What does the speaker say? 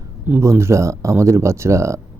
বন্ধুরা, আমাদের বাচ্চারা।